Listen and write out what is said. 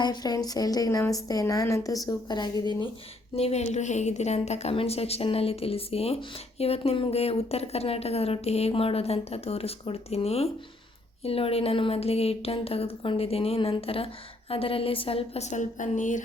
Hi friends, ಎಲ್ರಿಗೂ ನಮಸ್ತೆ. ನಾನಂತೂ ಸೂಪರ್ ಆಗಿದ್ದೀನಿ. ನೀವೆಲ್ಲರೂ ಹೇಗಿದ್ದೀರಾ ಅಂತ ಕಮೆಂಟ್ ಸೆಕ್ಷನ್ನಲ್ಲಿ ತಿಳಿಸಿ. ಇವತ್ತು ನಿಮಗೆ ಉತ್ತರ ಕರ್ನಾಟಕದ ರೊಟ್ಟಿ ಹೇಗೆ ಮಾಡೋದಂತ ತೋರಿಸ್ಕೊಡ್ತೀನಿ. ಇಲ್ಲಿ ನೋಡಿ, ನಾನು ಮೊದಲಿಗೆ ಹಿಟ್ಟನ್ನು ತೆಗೆದುಕೊಂಡಿದ್ದೀನಿ. ನಂತರ ಅದರಲ್ಲಿ ಸ್ವಲ್ಪ ಸ್ವಲ್ಪ ನೀರು.